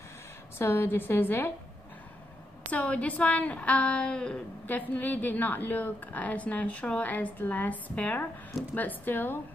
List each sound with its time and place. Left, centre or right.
0.6 s a woman's voice: left
2.7 s a woman's voice: left
4.6 s a woman's voice: left